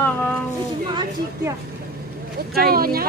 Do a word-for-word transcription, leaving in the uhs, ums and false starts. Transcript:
Cái.